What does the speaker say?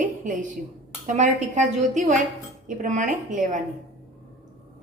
લઈશું. તમારે તીખાશ જોતી હોય એ પ્રમાણે લેવાની.